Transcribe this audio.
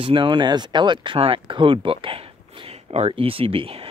Is known as Electronic Codebook, or ECB.